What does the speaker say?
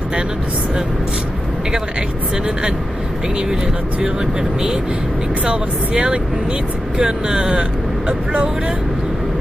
Ardennen. Dus ik heb er echt zin in. En ik neem jullie natuurlijk weer mee. Ik zal waarschijnlijk niet kunnen uploaden.